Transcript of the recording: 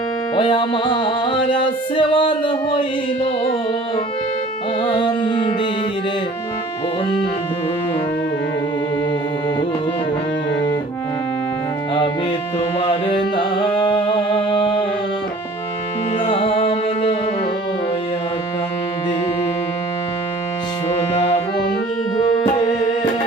ওই আমার আসমান হইল আন্দিরে বন্ধু, আমি তোমার নাম লইয়া কান্দি সোনা বন্ধু।